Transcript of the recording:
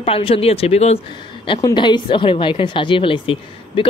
Permission দিয়েছে, because এখন guys, আরে ভাই এখানে সাজিয়ে ফেলাইছি। Because.